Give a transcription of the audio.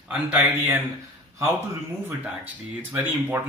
Untidy and how to remove it actually. It's very important.